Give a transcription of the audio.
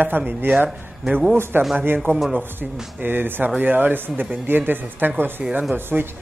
Familiar. Me gusta más bien cómo los desarrolladores independientes están considerando el Switch.